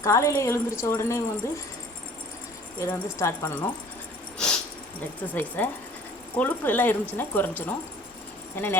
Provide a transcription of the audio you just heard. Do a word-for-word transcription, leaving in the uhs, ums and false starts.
காலையில் எழுந்திரிச்ச உடனே வந்து இதை வந்து ஸ்டார்ட் பண்ணணும் எக்ஸசைஸை. கொழுப்பு எல்லாம் இருந்துச்சுன்னா குறைஞ்சிடும். ஏன்னா.